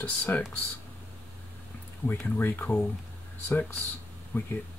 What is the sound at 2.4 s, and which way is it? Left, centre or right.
Speech, left.